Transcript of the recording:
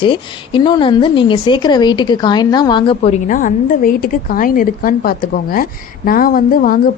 இன்னொன்று வந்து நீங்கள் சேர்க்குற வெயிட்டுக்கு காயின் தான் வாங்க போகிறீங்கன்னா அந்த வெயிட்டுக்கு காயின் இருக்கான்னு பார்த்துக்கோங்க. நான் வந்து வாங்க.